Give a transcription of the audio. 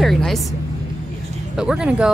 Very nice. But we're gonna go.